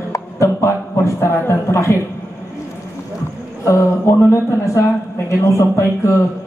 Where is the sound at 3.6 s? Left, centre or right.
Left.